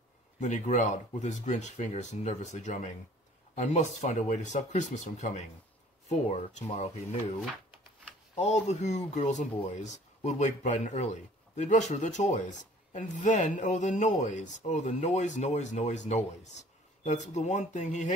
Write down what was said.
Then he growled, with his Grinch fingers nervously drumming, I must find a way to stop Christmas from coming. For, tomorrow he knew, all the Who girls and boys would wake bright and early. They'd rush for their toys. And then, oh the noise, oh the noise, noise, noise, noise. That's the one thing he hated.